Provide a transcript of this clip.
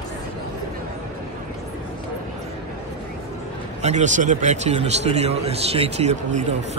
I'm going to send it back to you in the studio. It's JT Ippolito for